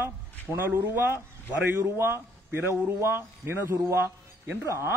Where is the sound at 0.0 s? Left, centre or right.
Right.